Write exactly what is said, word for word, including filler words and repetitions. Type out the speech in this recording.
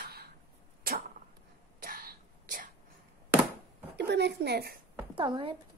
Τσα, τσα, τσα. Και επανεχνεύς. Πάμε.